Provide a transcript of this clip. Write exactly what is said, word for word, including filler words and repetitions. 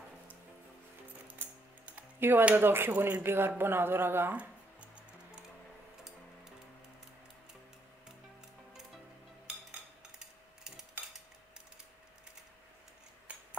Io vado ad occhio con il bicarbonato, raga.